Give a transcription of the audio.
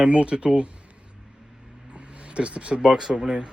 Мультитул. 350 баксов, блядь.